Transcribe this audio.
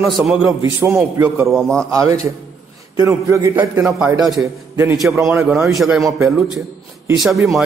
સમગ્ર વિશ્વમાં ઉપયોગ કરવામાં આવે છે. તેની ઉપયોગિતા જ તેના ફાયદા છે, જે નીચે પ્રમાણે ગણાવી શકાય. એમાં પહેલું જ છે હિસાબી.